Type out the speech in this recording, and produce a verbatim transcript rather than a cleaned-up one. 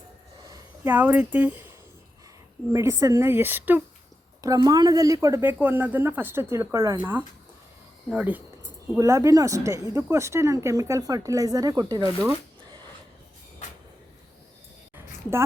ಯಾವ ರೀತಿ ಮೆಡಿಸನ್ನ ಎಷ್ಟು ಪ್ರಮಾಣದಲ್ಲಿ ಕೊಡಬೇಕು ಅನ್ನೋದನ್ನು ಫಸ್ಟು ತಿಳ್ಕೊಳ್ಳೋಣ. ನೋಡಿ, ಗುಲಾಬಿನೂ ಅಷ್ಟೇ, ಇದಕ್ಕೂ ಅಷ್ಟೇ ನಾನು ಕೆಮಿಕಲ್ ಫರ್ಟಿಲೈಸರೇ ಕೊಟ್ಟಿರೋದು.